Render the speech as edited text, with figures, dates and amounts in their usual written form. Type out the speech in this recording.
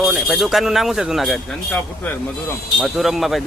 ને ભાઈ, દુકાનનું નામ શું છે જુનાગઢ? જનતા ફૂટવેર, મધુરમ. મધુરમમાં ભાઈ.